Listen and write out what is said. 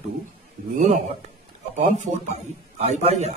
To mu naught upon 4 pi I by R.